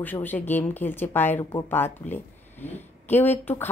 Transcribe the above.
বসে বসে গেম খেলছে পায়ের উপর পা তুলে, কেউ একটু।